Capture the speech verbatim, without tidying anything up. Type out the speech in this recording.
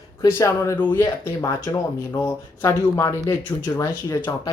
ခရစ္စတီယာနိုရိုနယ်ဒိုရဲ့အသင်းမှာကျွန်တော်အမြင်တော့ဆာဒီယိုမာနေနဲ့ဂျွန်ဂျရန်ရှိတဲ့ကြောင့်။